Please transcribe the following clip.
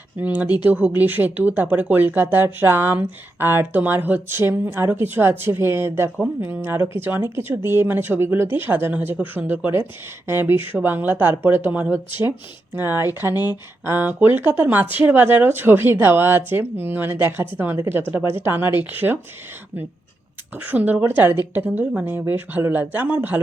দ্বিতীয় হুগলি সেতু, তারপরে কলকাতার ট্রাম, আর তোমার হচ্ছে আরও কিছু আছে, দেখো আরও কিছু অনেক কিছু দিয়ে মানে ছবিগুলো দিয়ে সাজানো হয়েছে খুব সুন্দর করে। বিশ্ব বাংলা, তারপরে তোমার হচ্ছে এখানে কলকাতার মাছের বাজারও ছবি দেওয়া আছে, মানে দেখাচ্ছে তোমাদেরকে যতটা পারছে। টানা রিক্সা, খুব সুন্দর করে চারিদিকটা কিন্তু মানে বেশ ভালো লাগছে, আমার ভালো।